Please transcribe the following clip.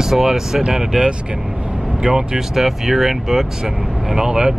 Just a lot of sitting at a desk and going through stuff, year-end books and all that.